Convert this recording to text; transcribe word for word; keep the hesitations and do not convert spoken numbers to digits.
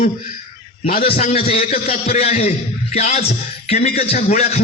माझं सांगण्याचं एकच तात्पर्य आहे की आज केमिकलच्या गोळ्या खाऊन.